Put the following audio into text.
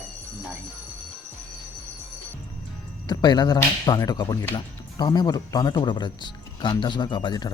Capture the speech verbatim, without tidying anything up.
नाही. तर पहिला जरा टॉमॅटो कापून घेतला. टॉमॅ बरो टॉमॅटोबरोबरच कांदासुद्धा कापायचे ठरवलं.